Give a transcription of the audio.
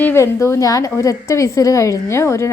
വെന്തു. ഞാൻ ഒരൊറ്റ വിസിൽ കഴിഞ്ഞ് ഒരു